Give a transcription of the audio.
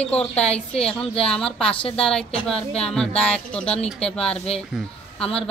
করতে আইছে এখন যে আমার পাশে দাঁড়াইতে পারবে, আমার দায়িত্বটা নিতে পারবে, আমার।